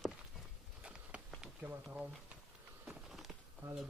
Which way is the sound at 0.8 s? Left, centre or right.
Centre.